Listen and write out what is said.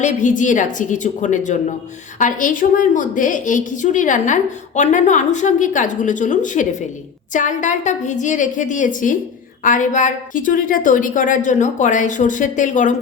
ভিজিয়ে রাখছি কিছুক্ষণের জন্য। আর এই সময়ের মধ্যে এই খিচুড়ি রান্নার অন্যান্য আনুষঙ্গিক কাজগুলো চলুন সেরে ফেলি। চাল ডালটা ভিজিয়ে রেখে দিয়েছি। আর এবার খিচুড়িটা তৈরি করার জন্য কড়াইয়ে সর্ষের তেল গরম।